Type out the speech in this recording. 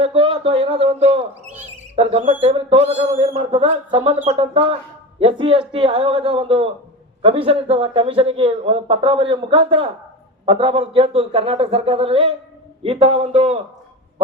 ಅಥವಾ ಏನಾದ್ರು ಒಂದು ತನ್ನ ಗಮನ ಟೇಬಲ್ ತಗೋಬೇಕನ್ನೋದು ಏನ್ ಮಾಡ್ತದ, ಸಂಬಂಧಪಟ್ಟಂತ SC ST ಆಯೋಗದ ಒಂದು ಕಮಿಷನ್ ಇರ್ತದ. ಕಮಿಷನ್ಗೆ ಒಂದು ಪತ್ರ ಬರೆಯುವ ಮುಖಾಂತರ ಪತ್ರ ಬರೆದು ಕೇಳ್ತು, ಕರ್ನಾಟಕ ಸರ್ಕಾರದಲ್ಲಿ ಈ ತರ ಒಂದು.